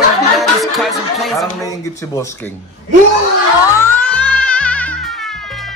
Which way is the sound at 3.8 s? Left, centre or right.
Centre.